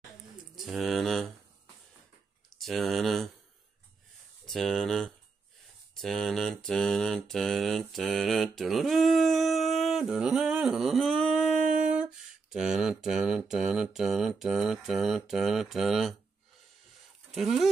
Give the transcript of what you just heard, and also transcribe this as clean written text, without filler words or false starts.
Tana, tana, tana, tana, tana, tana, tana, tana, tana, tana, tana, tana, tana, tana, tana, tana.